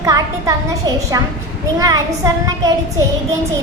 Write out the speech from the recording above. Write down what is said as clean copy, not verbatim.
കാട്ടിത്തന്ന ശേഷം നിങ്ങൾ അനുസരണക്കേട് ചെയ്യുകയും.